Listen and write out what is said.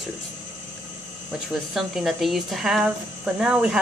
Which was something that they used to have, but now we have.